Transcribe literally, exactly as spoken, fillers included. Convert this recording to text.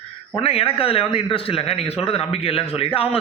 உடனே எனக்கு அதில் வந்து இன்ட்ரெஸ்ட் இல்லைங்க, நீங்கள் சொல்கிறது நம்பிக்கை இல்லைன்னு சொல்லிட்டு அவங்க.